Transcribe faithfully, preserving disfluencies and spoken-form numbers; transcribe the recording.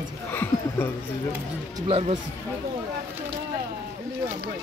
चुप लाएर बस।